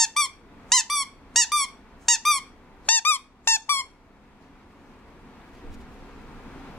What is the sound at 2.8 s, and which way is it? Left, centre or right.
Squeak, left.